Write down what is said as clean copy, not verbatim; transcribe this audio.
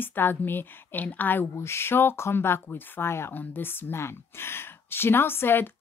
Tag me and I will sure come back with fire on this man. She now said,